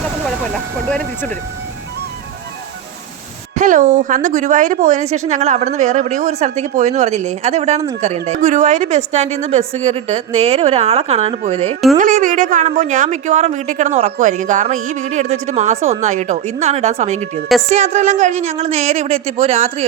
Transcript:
കുഴപ്പമില്ല, കൊണ്ടുപോയാലും തിരിച്ചുകൊണ്ടുവരും. ഹലോ, അന്ന് ഗുരുവായൂർ പോയതിനു ശേഷം ഞങ്ങൾ അവിടുന്ന് വേറെ എവിടെയോ ഒരു സ്ഥലത്തേക്ക് പോയെന്ന് പറഞ്ഞില്ലേ, അതെവിടെയാണെന്ന് നിങ്ങൾക്ക് അറിയണ്ടേ? ഗുരുവായൂർ ബസ് സ്റ്റാൻഡിൽ നിന്ന് ബസ് കയറിയിട്ട് നേരെ ഒരാളെ കാണാനാണ് പോയത്. നിങ്ങൾ ഈ വീഡിയോ കാണുമ്പോൾ ഞാൻ മിക്കവാറും വീട്ടിൽ കിടന്ന് ഉറക്കുമായിരിക്കും. കാരണം ഈ വീഡിയോ എടുത്ത് വെച്ചിട്ട് മാസം ഒന്നായി കേട്ടോ. ഇന്നാണ് ഇടാൻ സമയം കിട്ടിയത്. ബസ് യാത്രയെല്ലാം കഴിഞ്ഞ് ഞങ്ങൾ നേരെ ഇവിടെ എത്തിയപ്പോൾ രാത്രി.